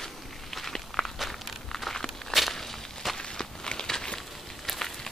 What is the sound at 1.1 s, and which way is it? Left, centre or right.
Walk, centre.